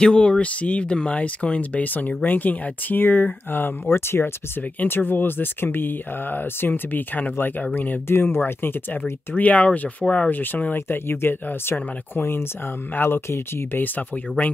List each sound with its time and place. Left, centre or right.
0.0 s speech: left
3.9 s speech: left
8.1 s speech: left
9.4 s speech: left